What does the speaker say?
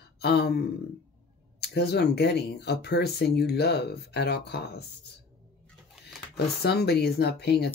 Because what I'm getting, a person you love at all costs. But somebody is not paying